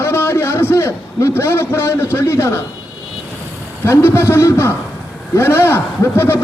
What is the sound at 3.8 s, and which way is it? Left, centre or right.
A man's voice, left.